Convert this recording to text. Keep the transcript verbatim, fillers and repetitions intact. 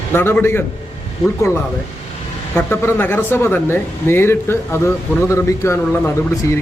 നടപടികൾ ഉൾക്കൊള്ളാതെ കട്ടപ്പന നഗരസഭ തന്നെ നേരിട്ട് അത് പുനർനിർമ്മിക്കാനുള്ള നടപടി സ്വീകരിക്കും.